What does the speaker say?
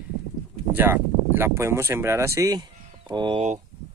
Ya, la podemos sembrar así o